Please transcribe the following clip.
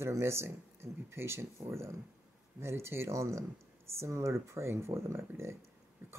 That are missing and be patient for them. Meditate on them, similar to praying for them every day. Your